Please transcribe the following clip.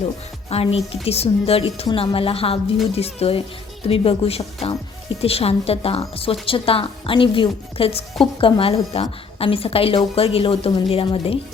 आणि किती सुंदर इथून आम्हाला हा व्ह्यू दिसतोय, तुम्ही बघू शकता. इथे शांतता, स्वच्छता आणि व्ह्यू खरंच खूप कमाल होता. आम्ही सकाळी लवकर गेलो होतो मंदिरामध्ये.